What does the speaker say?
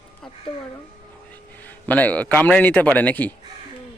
এত বড়। মানে কামড়ে নিতে পারে নাকি?